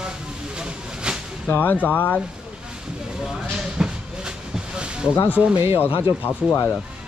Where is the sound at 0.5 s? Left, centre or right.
Right.